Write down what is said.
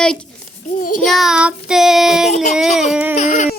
Ne yaptınız?